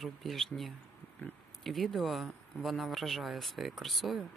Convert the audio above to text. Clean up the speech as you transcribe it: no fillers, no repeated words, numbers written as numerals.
Зарубіжні відео, вона вражає своєю красою.